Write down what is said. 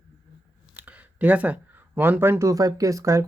ঠিক আছে? 1.25কে স্কোয়ার।